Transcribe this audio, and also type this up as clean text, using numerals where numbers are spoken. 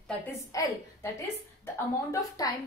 That is L, that is the amount of time.